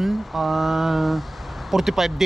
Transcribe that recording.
45.